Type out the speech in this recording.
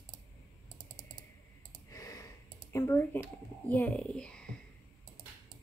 Ember again. Yay.